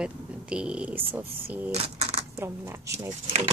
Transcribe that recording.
With these. So let's see if it'll match my